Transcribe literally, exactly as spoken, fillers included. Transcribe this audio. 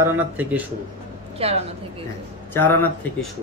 আনার থেকে শুরু। চার আনা থেকে। হ্যাঁ, চার আনার থেকে শুরু।